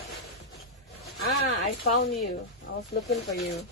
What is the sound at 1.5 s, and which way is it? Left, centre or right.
Speech, left.